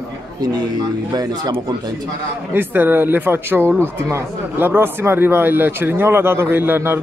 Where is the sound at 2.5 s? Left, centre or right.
Right.